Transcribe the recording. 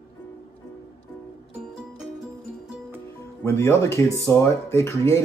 When the other kids saw it, they created